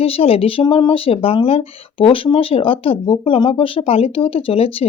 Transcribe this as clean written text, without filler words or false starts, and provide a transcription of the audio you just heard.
সালে ডিসেম্বর মাসে বাংলার পৌষ মাসের অর্থাৎ বকুল অমাবস্যা পালিত হতে চলেছে।